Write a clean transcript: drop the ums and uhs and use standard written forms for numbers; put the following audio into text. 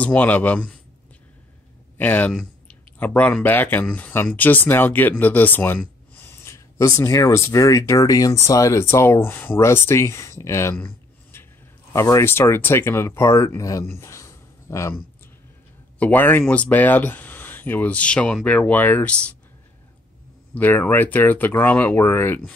Is one of them, and I brought them back, and I'm just now getting to this one. This one here was very dirty inside. It's all rusty, and I've already started taking it apart, and the wiring was bad. It was showing bare wires there, right there at the grommet where it